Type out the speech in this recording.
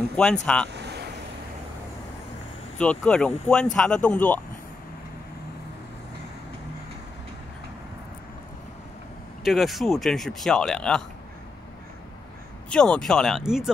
观察，做各种观察的动作。这个树真是漂亮啊！这么漂亮，你怎